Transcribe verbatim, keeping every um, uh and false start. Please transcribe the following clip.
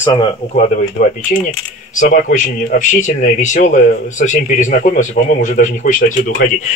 Оксана укладывает два печенья. Собака очень общительная, веселая, совсем перезнакомилась и, по-моему, уже даже не хочет отсюда уходить.